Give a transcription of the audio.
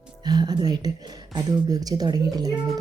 അതുമായിട്ട് അത് ഉപയോഗിച്ച് തുടങ്ങിയിട്ടില്ല. നമ്മൾ.